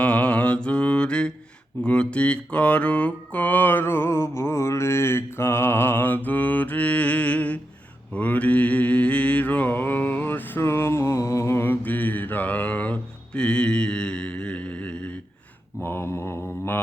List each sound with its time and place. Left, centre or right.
0.0 s mantra: centre
15.8 s mantra: left